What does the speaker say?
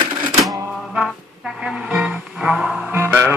For the second.